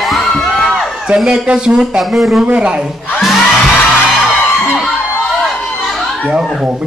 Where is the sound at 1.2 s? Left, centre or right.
Centre.